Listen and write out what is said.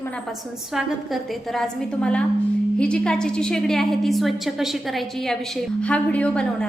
मनापासून स्वागत करते. तर आज मी तुम्हाला ही जी काचेची शेगडी आहे ती स्वच्छ कशी करायची याविषयी हा व्हिडिओ बनवणार.